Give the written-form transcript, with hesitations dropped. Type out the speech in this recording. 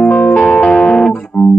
(no speech)